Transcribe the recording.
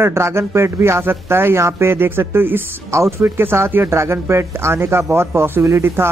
Dragon पेट भी आ सकता है। यहाँ पे देख सकते हो इस आउटफिट के साथ ये ड्रैगन पेट आने का बहुत पॉसिबिलिटी था।